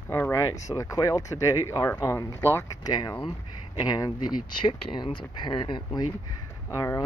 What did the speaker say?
Alright, so the quail today are on lockdown, and the chickens apparently are